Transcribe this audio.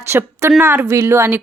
చెప్తున్నారు వీళ్ళు అని.